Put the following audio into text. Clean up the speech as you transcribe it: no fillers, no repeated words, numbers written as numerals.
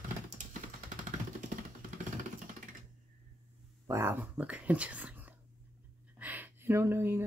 Wow, look at it just like that. I don't know, you guys.